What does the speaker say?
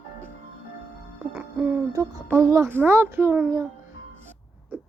Bulduk. Allah, ne yapıyorum ya?